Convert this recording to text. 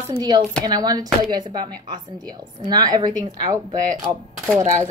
Awesome deals, and I wanted to tell you guys about my awesome deals. Not everything's out, but I'll pull it out as